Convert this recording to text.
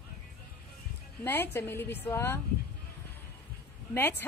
मैं चमेली बिस्वा। मैं।